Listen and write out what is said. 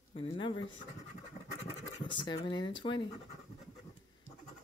Winning numbers 7, 8, and 20.